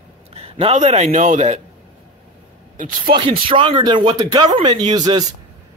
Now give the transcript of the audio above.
Now that I know that it's fucking stronger than what the government uses,